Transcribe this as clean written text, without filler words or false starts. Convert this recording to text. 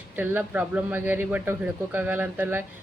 ಇಷ್ಟೆಲ್ಲ problem ಆಗ್ಯಾರಿ, but ಅವು ಹೇಳ್ಕೊಕ್ಕಾಗಲ್ಲ ಅಂತೆಲ್ಲ.